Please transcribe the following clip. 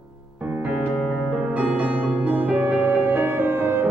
(no speech)